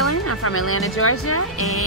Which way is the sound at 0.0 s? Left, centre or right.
Left.